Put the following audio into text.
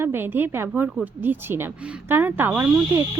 বেঁধে ব্যবহার দিচ্ছি না, কারণ তাওয়ার মধ্যে একটু।